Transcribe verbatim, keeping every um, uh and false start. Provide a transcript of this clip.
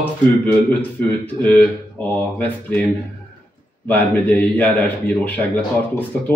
Hat főből öt főt a Veszprém vármegyei járásbíróság letartóztatott.